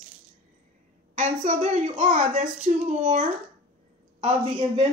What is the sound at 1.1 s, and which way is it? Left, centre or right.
Speech, right.